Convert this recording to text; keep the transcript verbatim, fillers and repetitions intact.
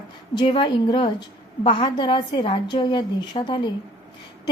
जेव्हा इंग्रज बहादराचे राज्य या देशात आले.